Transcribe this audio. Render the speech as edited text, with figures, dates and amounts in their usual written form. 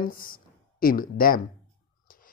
In them.